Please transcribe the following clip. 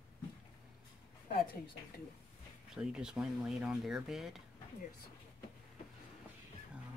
I tell you something too. So you just went and laid on their bed? Yes. Oh.